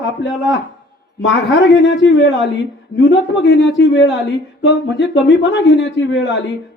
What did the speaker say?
आपल्याला माघार घेण्याची वेळ आली, न्यूनत्व घेण्याची वेळ आली, म्हणजे कमीपणा घेण्याची वेळ आली.